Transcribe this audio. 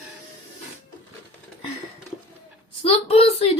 Sınıf burasıydı.